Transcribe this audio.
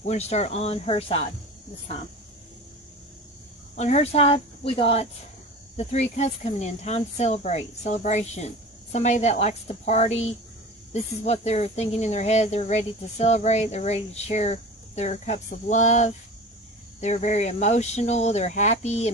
We're going to start on her side this time. On her side, we got the Three of Cups coming in. Time to celebrate. Celebration. Somebody that likes to party. This is what they're thinking in their head. They're ready to celebrate. They're ready to share their cups of love. They're very emotional. They're happy.